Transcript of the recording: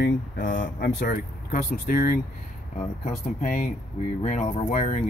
Custom steering, custom paint. We ran all of our wiring.